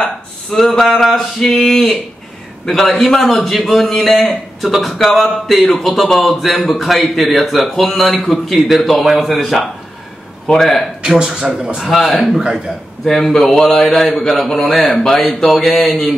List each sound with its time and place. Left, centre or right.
0.6 s a man's voice: centre
11.1 s a man's voice: centre
11.8 s a man's voice: centre
12.3 s a man's voice: centre
13.0 s a man's voice: centre
13.8 s a man's voice: centre